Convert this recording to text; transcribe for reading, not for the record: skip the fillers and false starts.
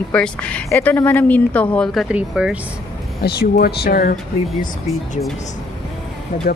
Ito naman ang Minto Hall, ka-trippers. As you watch our previous videos,